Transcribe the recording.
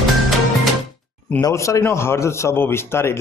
નવસારીનો હર્દ સબો વિસ્તાર.